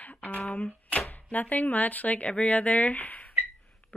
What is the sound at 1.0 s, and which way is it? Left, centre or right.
Speech, left.